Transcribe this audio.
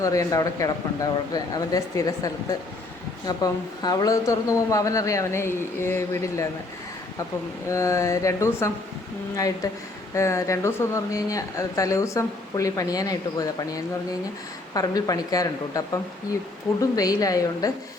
പറയണ്ട അവിടെ കിടപ്പുണ്ട് അവന്റെ സ്ഥിര സ്ഥലത്ത്. അപ്പം അവൾ തുറന്നു പോകുമ്പോൾ അവനറിയാം അവനെ ഈ വിടില്ലെന്ന്. അപ്പം 2 ദിവസം ആയിട്ട്, 2 ദിവസം എന്ന് പറഞ്ഞു കഴിഞ്ഞാൽ തലേദിവസം പുള്ളി പണിയാനായിട്ട് പോയതാണ്. പണിയാനെന്ന് പറഞ്ഞു കഴിഞ്ഞാൽ പറമ്പിൽ പണിക്കാരുണ്ട് കേട്ടോ. അപ്പം ഈ കൊടും വെയിലായതുകൊണ്ട്.